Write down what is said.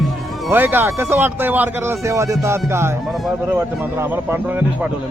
होय का? कसं वाटतंय वारकऱ्याला सेवा देतात काय? आम्हाला फार बरं वाटतं, मात्र आम्हाला पांडुरंगानेच पाठवलं.